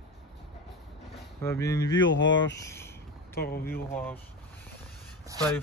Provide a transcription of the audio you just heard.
We hebben hier een wielhorse, Toro wielhorse.